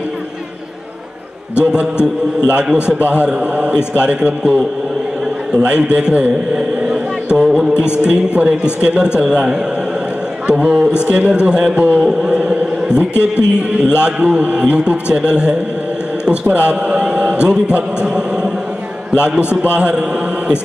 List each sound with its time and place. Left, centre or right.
1.5 s a man's voice: right
5.5 s a sound: right
8.0 s a man's voice: right
12.1 s chant: centre
13.2 s a man's voice: centre